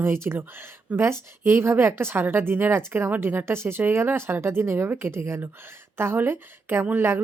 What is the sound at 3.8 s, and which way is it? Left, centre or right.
A woman's voice, right.